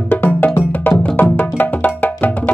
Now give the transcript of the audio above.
(no speech)